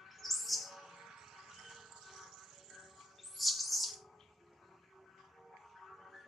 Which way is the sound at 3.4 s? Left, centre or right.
Centre.